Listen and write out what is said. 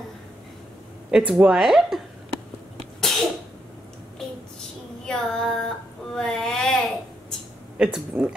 It's what? It's your wet. It's.